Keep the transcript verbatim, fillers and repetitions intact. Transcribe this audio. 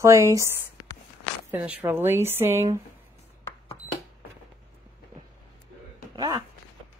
Place. Finish releasing. Ah.